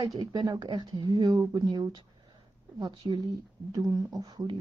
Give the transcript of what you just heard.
Ik ben ook echt heel benieuwd wat jullie doen of hoe die.